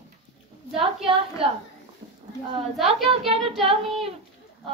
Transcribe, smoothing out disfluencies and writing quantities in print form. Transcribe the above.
Zakia Hilal. Zakia, can you tell me